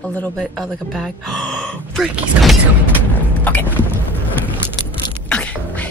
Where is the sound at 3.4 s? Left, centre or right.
Left.